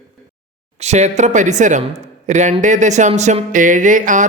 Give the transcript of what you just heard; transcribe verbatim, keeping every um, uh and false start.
ക്ഷേത്ര പരിസരം രണ്ട് ദശാംശം ഏഴ് ആറ്.